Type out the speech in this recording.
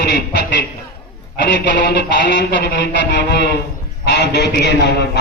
28. ಅದೇ ಕೆಲವೊಂದು ಕಾರಣಾಂತರಗಳಿಂದ ನಾವು ಆ ಡೇಟ್ಗೆ ನಾವು.